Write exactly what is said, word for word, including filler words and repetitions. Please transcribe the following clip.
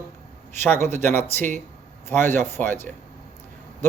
স্বাগত জানাচ্ছি voice of ফয়েজে।